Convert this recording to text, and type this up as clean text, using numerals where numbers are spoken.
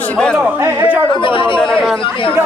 Hold on. Hey, y'all going on 9 9.